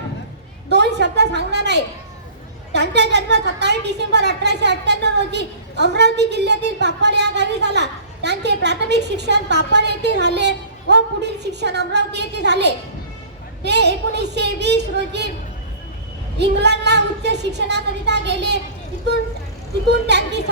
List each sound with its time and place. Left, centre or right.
0.7 s a sound: right
2.7 s a woman's voice: right
16.4 s a woman's voice: right
20.1 s a woman's voice: right